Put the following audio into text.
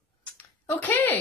Okay.